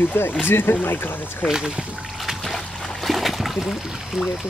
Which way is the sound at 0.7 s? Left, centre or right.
Left.